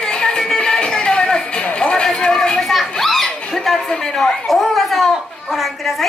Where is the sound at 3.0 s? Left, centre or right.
Centre.